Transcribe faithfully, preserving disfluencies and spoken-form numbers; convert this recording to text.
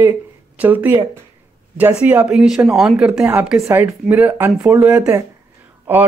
चलती है। जैसे ही आप इग्निशन ऑन करते हैं आपके side mirror unfold हो जाते हैं और।